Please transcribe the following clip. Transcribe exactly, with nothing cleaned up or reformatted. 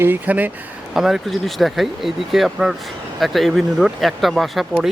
এইখানে আমি আরেকটু জিনিস দেখাই। এইদিকে আপনার একটা এভিনিউ রোড, একটা বাসা পরেই।